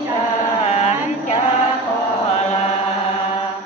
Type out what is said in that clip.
ฉันจะขอลา